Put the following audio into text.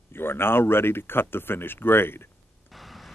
You are now ready to cut the finished grade.